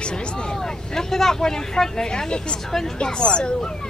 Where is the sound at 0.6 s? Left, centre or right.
Centre.